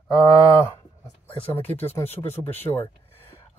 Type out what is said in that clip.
Like I said, I'm gonna keep this one super, super short.